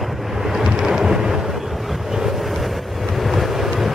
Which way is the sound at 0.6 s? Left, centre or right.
Centre.